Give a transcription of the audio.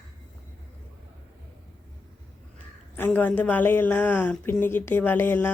அங்கே வந்து வலையெல்லாம் பின்னிக்கிட்டு வலையெல்லாம்.